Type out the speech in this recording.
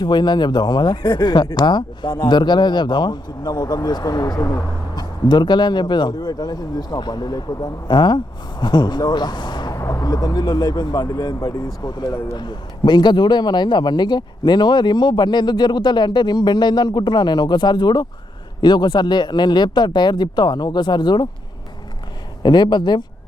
పోయిందని చెప్దామా మళ్ళీ? దొరకలే అని చెప్దామా? చిన్న ముఖం చేసుకొని కూర్చుంది. దొరకలే అని చెప్పేద్దాం. పొరుగు ఎట్లా చూసినా బండి లేకపోతే అని. ఆ? పిల్ల కూడా ఆ పిల్ల తండ్రి లొల్లి అయిపోయింది, బండి లేని బండి తీసుకోవట్లేడు అది ఇది అని చెప్పి. ఇంకా చూడు ఏమైనా అయిందా బండికి? నేను రిమ్ము బండి ఎందుకు జరుగుతలే అంటే రిమ్ బెండ్ అయింది అనుకుంటున్నా నేను. ఒకసారి చూడు, ఇది ఒకసారి నేను లేపుతా, టైర్ తిప్పుతావా నువ్వు? ఒకసారి చూడు, లేపది లేపు.